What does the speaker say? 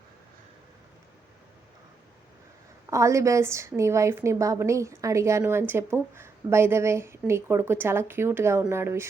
All the best. నీ వైఫ్ని బాబుని అడిగాను అని చెప్పు. By the way, నీ కొడుకు చాలా క్యూట్గా ఉన్నాడు.